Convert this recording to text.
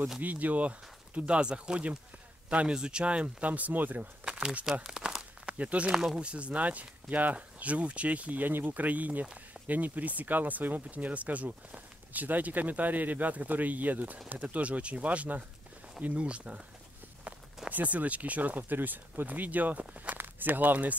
Под видео. Туда заходим, там изучаем, там смотрим. Потому что я тоже не могу все знать. Я живу в Чехии, я не в Украине, я не пересекал, на своем опыте не расскажу. Читайте комментарии ребят, которые едут. Это тоже очень важно и нужно. Все ссылочки, еще раз повторюсь, под видео. Все главные.